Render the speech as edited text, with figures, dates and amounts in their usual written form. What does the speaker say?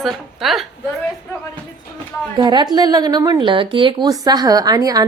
हा? दरवेळेस प्रमाणे मीच कुलूप लावायला. घरातलं लग्न म्हणलं की एक उत्साह आणि.